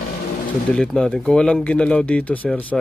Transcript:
So delete natin. Kung walang ginalaw dito, sir, sa